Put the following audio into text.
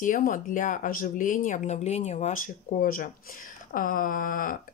Тема для оживления, обновления вашей кожи.